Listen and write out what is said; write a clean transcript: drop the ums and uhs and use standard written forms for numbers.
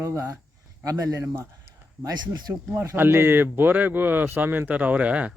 ಆಮೇಲೆ ನಮ್ಮ ಮೈಸೂರು ಶಿವಕುಮಾರ್ ಸ್ವಾಮಿ. ಅಲ್ಲಿ ಬೋರೆ ಸ್ವಾಮಿ ಅಂತಾರೆ ಅವರೇ.